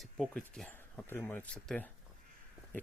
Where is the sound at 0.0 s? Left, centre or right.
Centre.